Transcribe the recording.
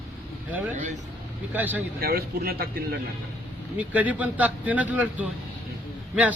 यावेळेस मी काय सांगितलं? त्यावेळेस पूर्ण ताकदीने लढणार का? मी कधी पण ताकदीनंच लढतोय. मी.